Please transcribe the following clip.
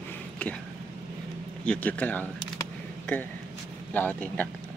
Kìa, giật giật cái lờ tiền đặt.